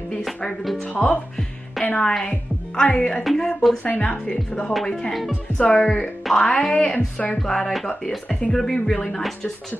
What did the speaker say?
This over the top, and I think I wore the same outfit for the whole weekend. So I am so glad I got this. I think it'll be really nice just to